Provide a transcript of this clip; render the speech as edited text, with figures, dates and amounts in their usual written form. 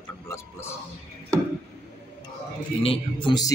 18 plus. Ini fungsi.